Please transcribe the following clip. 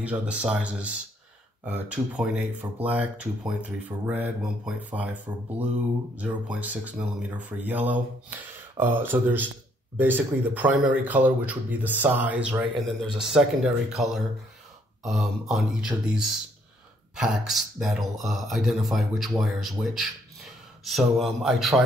These are the sizes, 2.8 for black, 2.3 for red, 1.5 for blue, 0.6 millimeter for yellow. So there's basically the primary color, which would be the size, right? And then there's a secondary color on each of these packs that'll identify which wire is which. So I tried.